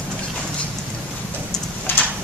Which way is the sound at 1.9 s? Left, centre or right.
Left.